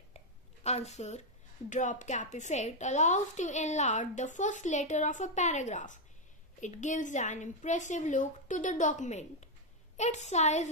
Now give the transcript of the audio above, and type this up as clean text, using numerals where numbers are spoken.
Answer. Drop cap effect allows to enlarge the first letter of a paragraph. It gives an impressive look to the document. Its size